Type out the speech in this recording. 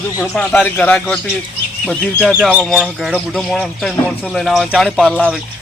પણ તારી ગરાગવટી બધી રીતે આજે આવા માણસ ઘડો બુઢો માણસ ત્રણ માણસો લઈને આવે, ચાણી પાર લાવે.